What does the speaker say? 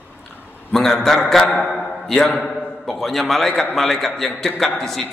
Mengantarkan yang pokoknya malaikat-malaikat yang dekat di situ.